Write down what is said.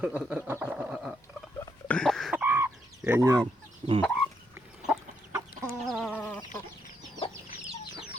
Yan yan.